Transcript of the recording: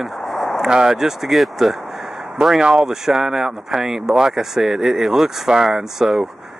Just to get the bring all the shine out in the paint. But like I said, it looks fine. So.